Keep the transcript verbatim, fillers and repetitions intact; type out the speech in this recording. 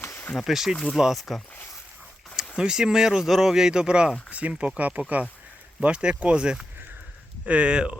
Напишіть, будь ласка. Ну і всім миру, здоров'я і добра. Всім пока-пока. Бачите, як кози. Е,